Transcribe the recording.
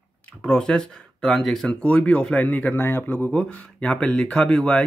Process transaction, कोई भी offline नहीं करना है आप लोगों को। यहाँ पे लिखा भी हुआ है।